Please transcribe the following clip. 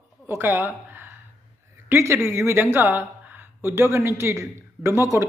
ఒక టీచర్ ఈ విధంగా ఉద్యోగం నుంచి డుమ్మా కొడుతూ.